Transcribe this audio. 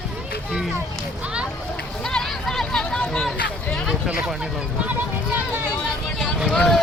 तीन. हो, डोक्याला पाणी लावलं.